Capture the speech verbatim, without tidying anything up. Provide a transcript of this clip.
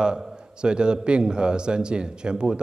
所以叫做并合身净，全部都。